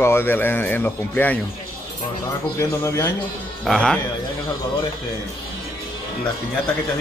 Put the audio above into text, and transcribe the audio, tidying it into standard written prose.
En los cumpleaños. Cuando estaba cumpliendo 9 años, allá en El Salvador, las piñatas que te hacían.